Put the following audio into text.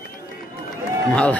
Мало.